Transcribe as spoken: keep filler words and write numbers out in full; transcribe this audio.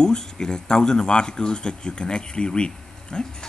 It has thousands of articles that you can actually read, right?